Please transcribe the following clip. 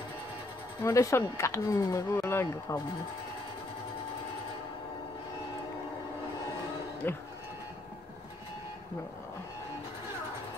Mau ada shotgun aku lagi kamu. No.